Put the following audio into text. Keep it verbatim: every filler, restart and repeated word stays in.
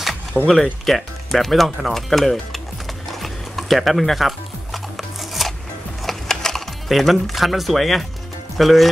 ผมก็เลยแกะแบบไม่ต้องถนอมก็เลย แกะแป๊บนึงนะครับ แต่เห็นมันคันมันสวยไง ก็เลย